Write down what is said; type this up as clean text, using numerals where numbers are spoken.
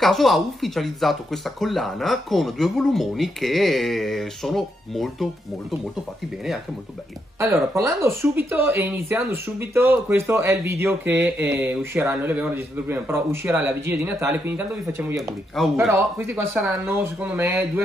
Caso ha ufficializzato questa collana con due volumoni che sono molto molto molto fatti bene e anche molto belli. Allora, parlando subito e iniziando subito, questo è il video che uscirà, noi l'abbiamo registrato prima, però uscirà la vigilia di Natale, quindi intanto vi facciamo gli auguri. Auguri. Però questi qua saranno, secondo me, due